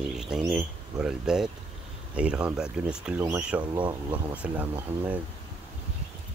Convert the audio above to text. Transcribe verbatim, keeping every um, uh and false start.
جنينة ورا البيت. هي هون بقدونس كله ما شاء الله، اللهم صل على محمد.